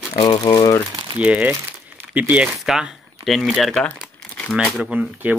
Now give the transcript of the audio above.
और ये है PPX का 10 मीटर का माइक्रोफोन केबल।